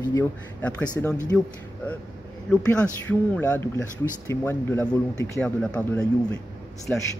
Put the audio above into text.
Vidéo, la précédente vidéo. L'opération là, Douglas Luiz témoigne de la volonté claire de la part de la Juve slash.